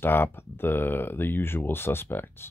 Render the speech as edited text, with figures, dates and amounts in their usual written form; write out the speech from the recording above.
Stop the usual suspects.